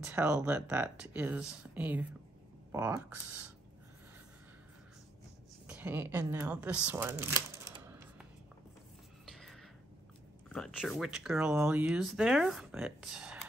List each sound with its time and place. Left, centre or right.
0.0 s speech: centre
5.7 s speech: centre
9.2 s a sound: centre
10.5 s speech: centre